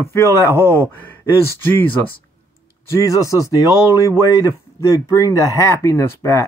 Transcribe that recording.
Fill that hole is Jesus. Jesus is the only way to bring the happiness back.